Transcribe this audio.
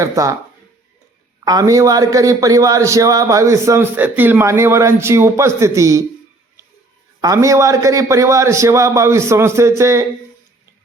करता आम्ही वारकरी परिवार सेवाभावी संस्थेतील मान्यवरांची उपस्थिती. आम्ही वारकरी परिवार सेवाभावी संस्थेचे.